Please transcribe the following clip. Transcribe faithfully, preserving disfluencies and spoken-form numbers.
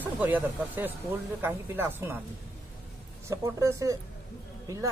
କରିବା ଦରକାର। ସେ ସ୍କୁଲରେ କାହିଁକି ପିଲା ଆସୁନାହାନ୍ତି? ସେପଟରେ ସେ ପିଲା।